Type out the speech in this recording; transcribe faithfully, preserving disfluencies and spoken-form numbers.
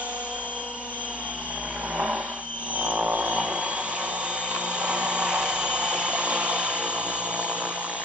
(no speech)